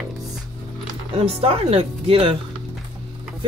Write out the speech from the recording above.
And I'm starting to get a